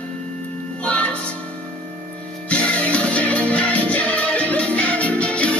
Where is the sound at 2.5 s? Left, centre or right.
Left.